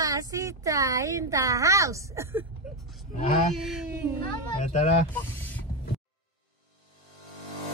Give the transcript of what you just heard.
Asita in the house. Tara.